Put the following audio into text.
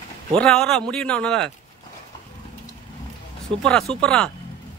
ஓடுறா ஓடுறா, முடியும்டா உன்னால. சூப்பரா சூப்பரா.